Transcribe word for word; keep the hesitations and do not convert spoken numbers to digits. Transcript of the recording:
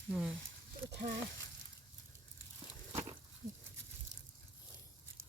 อืม ค่ะ